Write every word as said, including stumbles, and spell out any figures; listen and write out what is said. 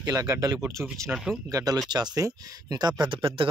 ఇలా గడ్డలు ఇప్పుడు చూపించినట్టు గడ్డలు వచ్చేస్తాయి. ఇంకా పెద్ద పెద్దగా.